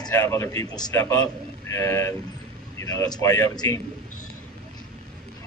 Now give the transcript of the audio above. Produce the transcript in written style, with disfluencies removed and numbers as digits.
To have other people step up, and that's why you have a team.